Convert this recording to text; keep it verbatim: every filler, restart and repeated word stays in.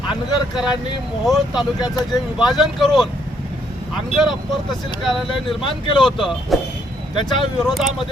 अनगरकरांनी मोहोळ तालुक्याचं जे विभाजन करून अनगर अप्पर तहसील कार्यालय निर्माण केलं होतं, त्याच्या विरोधामध्ये.